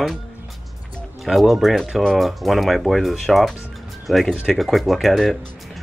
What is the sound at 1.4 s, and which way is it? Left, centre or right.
Speech, centre.